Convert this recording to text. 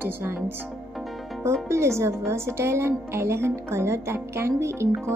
designs. Purple is a versatile and elegant color that can be incorporated.